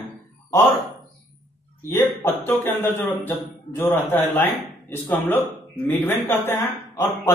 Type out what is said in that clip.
और ये पत्तों के अंदर जो रहता है लाइन, इसको हम लोग मिडवेन कहते हैं। और।